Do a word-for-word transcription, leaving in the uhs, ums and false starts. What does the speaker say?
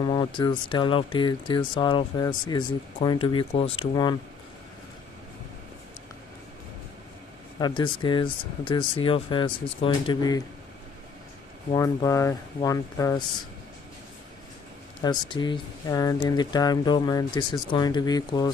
Of this del of t, this R of s is going to be equals to one. At this case, this C of s is going to be one by one plus S T, and in the time domain this is going to be equals.